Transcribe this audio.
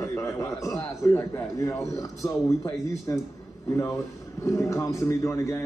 Hey, man, why the size look like that, you know? Yeah. So when we play Houston, you know, he comes to me during the game.